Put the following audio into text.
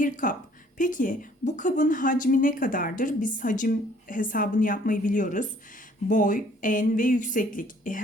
Bir kap. Peki bu kabın hacmi ne kadardır? Biz hacim hesabını yapmayı biliyoruz. Boy, en ve yükseklik.